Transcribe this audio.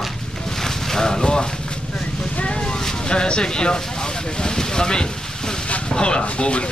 啊，落啊！来，细鱼哦，啥物？好啦，无问题。